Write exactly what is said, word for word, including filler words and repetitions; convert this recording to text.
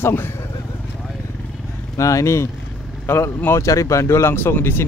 Nah, ini kalau mau cari bando langsung di sini.